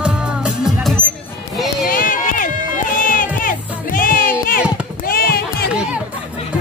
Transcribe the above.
Miguel! Miguel! Miguel! Miguel!